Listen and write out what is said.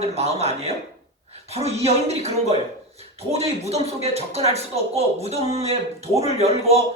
마음 아니에요? 바로 이 여인들이 그런 거예요. 도저히 무덤 속에 접근할 수도 없고 무덤의 돌을 열고.